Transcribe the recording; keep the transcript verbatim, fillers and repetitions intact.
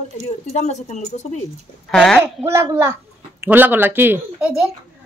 তুই জামনা সাথে তো ছবি। হ্যাঁ, গুলা গুলা গোল্লা গোল্লা কি? এই যে।